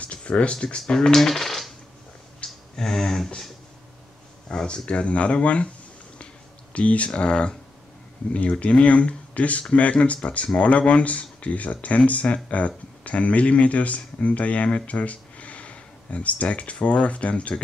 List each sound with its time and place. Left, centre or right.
0.0 s speech: left
0.9 s speech: centre
2.4 s a sound: centre
4.5 s speech: left
6.7 s speech: left
7.1 s speech: left
8.3 s speech: left